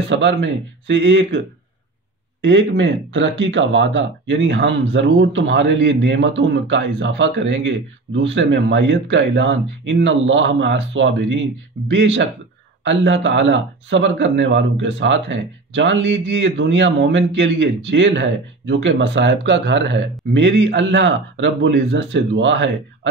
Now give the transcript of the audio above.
सब्र में से एक में तरक्की का वादा, यानी हम ज़रूर तुम्हारे लिए नेमतों का इजाफ़ा करेंगे। दूसरे में मैयत का ऐलान, इन्नल्लाह मअस-साबिरीन, बेशक अल्लाह ताला सब्र करने वालों के साथ हैं। जान लीजिए ये दुनिया मोमिन के लिए जेल है जो कि मसाइब का घर है। मेरी अल्लाह रब्बुल इज़्ज़त से दुआ है।